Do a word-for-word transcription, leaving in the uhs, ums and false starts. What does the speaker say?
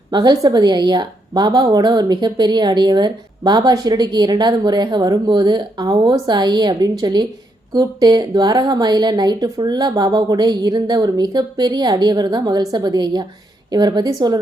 மகல்சபதி ஐயா பாபாவோட ஒரு மிகப்பெரிய அடியவர். பாபா ஷிரடிக்கு இரண்டாவது முறையாக வரும்போது ஆவோ சாயி அப்படின்னு சொல்லி கூப்பிட்டு துவாரகாமாயில நைட்டு ஃபுல்லாக பாபா கூட இருந்த ஒரு மிகப்பெரிய அடியவர் தான் மகல்சபதி ஐயா. இவரை பற்றி சொல்லணும்.